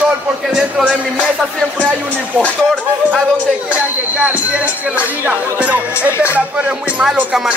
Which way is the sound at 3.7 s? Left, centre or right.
Right.